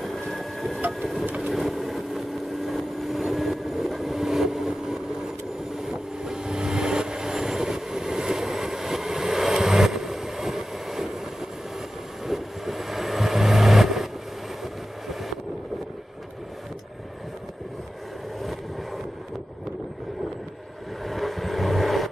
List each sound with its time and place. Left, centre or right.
0.0 s a sound: centre
0.7 s a sound: right
1.2 s vehicle: right
1.5 s vehicle: centre
12.3 s vehicle: centre
21.0 s vehicle: centre